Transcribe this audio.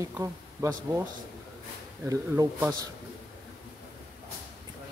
Bass Boost, el low pass.